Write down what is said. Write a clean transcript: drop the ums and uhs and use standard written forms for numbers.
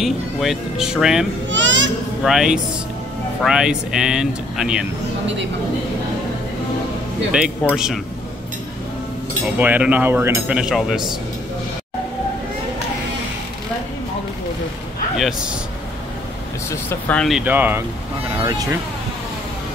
With shrimp, rice, fries, and onion. Big portion. Oh boy, I don't know how we're gonna finish all this. Let him all the. Yes. It's just a friendly dog. Not gonna hurt you.